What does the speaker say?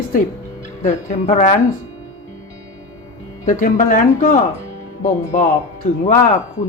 10 The Temperance The Temperance ก็บ่งบอกถึงว่าคุณ